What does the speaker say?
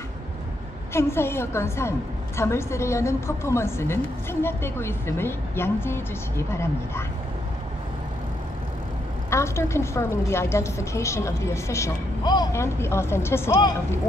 행사의 여건상 자물쇠를 여는 퍼포먼스는 생략되고 있음을 양지해 주시기 바랍니다. After confirming the identification of the official and the authenticity of the